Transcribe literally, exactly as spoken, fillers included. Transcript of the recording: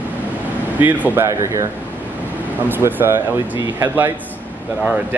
Beautiful bagger here. Comes with uh, L E D headlights that are adapted.